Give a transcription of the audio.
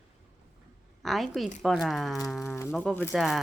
아이고 이뻐라. 먹어보자.